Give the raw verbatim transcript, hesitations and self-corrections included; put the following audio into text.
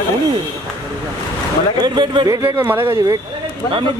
Wait wait wait wait wait Malaika ji wait. Ma'am.